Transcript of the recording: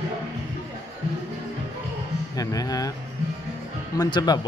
เห็นไหมฮะ มันจะแบบ